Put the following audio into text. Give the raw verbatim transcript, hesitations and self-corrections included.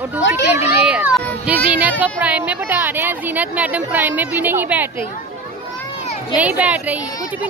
और दूसरी टीम भी ये है जी। जीनत को प्राइम में बैठा रहे हैं, जीनत मैडम प्राइम में भी नहीं बैठ रही, नहीं बैठ रही, कुछ भी।